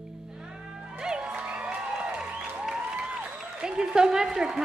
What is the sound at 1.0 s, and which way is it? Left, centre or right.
Music, right.